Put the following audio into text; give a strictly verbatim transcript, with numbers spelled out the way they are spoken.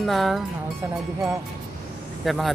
Na, unsa na diha. Yung mga.